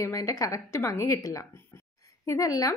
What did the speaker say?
അതിന്റെ കറക്റ്റ് ഭംഗി കിട്ടില്ല. ഇതെല്ലാം.